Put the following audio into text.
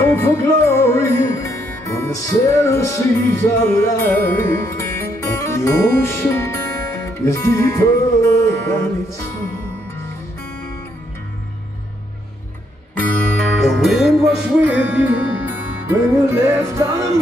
For glory on the seven seas of life, but the ocean is deeper than it seems. The wind was with you when you left on the